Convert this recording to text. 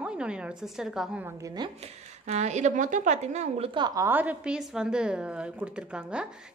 இன்னொன்று என்னோடய சிஸ்டருக்காகவும் வாங்கியிருந்தேன். இதில் மொத்தம் பார்த்திங்கன்னா உங்களுக்கு 6 பீஸ் வந்து கொடுத்துருக்காங்க.